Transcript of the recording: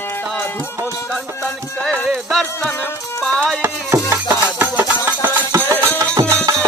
साधु और संतन के दर्शन पाई, साधु और संतन के।